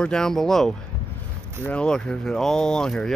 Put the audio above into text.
Down below, you're gonna look all along here.